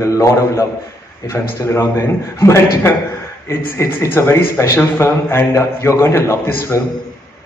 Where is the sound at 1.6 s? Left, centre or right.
Left.